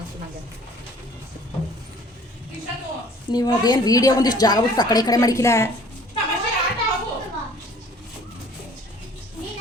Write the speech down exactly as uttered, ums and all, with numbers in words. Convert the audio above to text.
ನೀವು ಅದೇನು ವೀಡಿಯೋ ಒಂದಿಷ್ಟು ಜಾಗ ಬಿಟ್ಟು ಆ ಕಡೆ ಈ ಕಡೆ ಮಾಡಿಕಿಲ್ಲ.